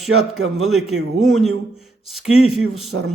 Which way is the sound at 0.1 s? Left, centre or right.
Right.